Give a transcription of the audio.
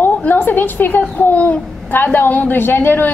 Ou não se identifica com cada um dos gêneros.